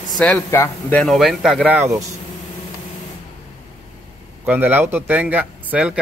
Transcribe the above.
Cerca de 90 grados. Cuando el auto tenga cerca